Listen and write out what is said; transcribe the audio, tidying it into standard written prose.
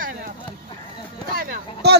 Time out.